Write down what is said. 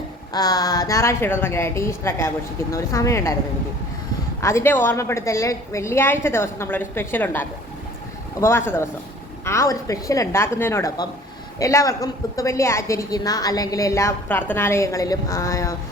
ഞായറാഴ്ച ഭയങ്കരമായിട്ട് ഈസ്റ്ററൊക്കെ ആഘോഷിക്കുന്ന ഒരു സമയമുണ്ടായിരുന്നു എനിക്ക്. അതിന്റെ ഓർമ്മപ്പെടുത്തലിൽ വെള്ളിയാഴ്ച ദിവസം നമ്മളൊരു സ്പെഷ്യൽ ഉണ്ടാക്കും, ഉപവാസ ദിവസം. ആ ഒരു സ്പെഷ്യൽ ഉണ്ടാക്കുന്നതിനോടൊപ്പം എല്ലാവർക്കും ദുഃഖവെള്ളി ആചരിക്കുന്ന അല്ലെങ്കിൽ എല്ലാ പ്രാർത്ഥനാലയങ്ങളിലും.